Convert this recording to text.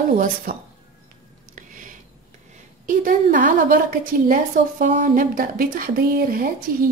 الوصفة. إذا على بركة الله سوف نبدأ بتحضير هذه.